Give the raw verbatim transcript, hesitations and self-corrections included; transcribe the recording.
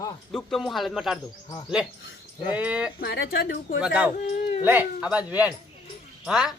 દુઃખ તો હું હાલતમાં ટાળ દઉં. લે એ મારે ચો દુઃખ બતાવ. લે આ બાજુ વેણ. હા.